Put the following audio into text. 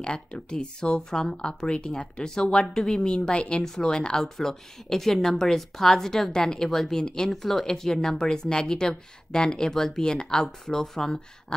Activities. So from operating activities. So what do we mean by inflow and outflow? If your number is positive, then it will be an inflow. If your number is negative, then it will be an outflow from